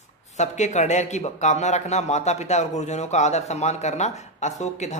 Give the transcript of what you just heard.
सबके कल्याण की कामना रखना, माता पिता और गुरुजनों का आदर सम्मान करना अशोक के।